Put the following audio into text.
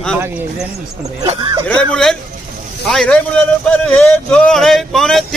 23,000. 23,000 రూపాయలు. 1, 2, 2.5, 2.75.